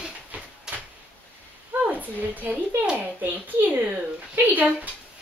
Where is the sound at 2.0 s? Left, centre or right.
Right.